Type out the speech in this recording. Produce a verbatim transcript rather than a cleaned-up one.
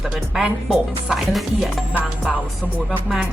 แต่เป็นแป้งโปร่งใสละเอียดบางเบา smooth มากๆ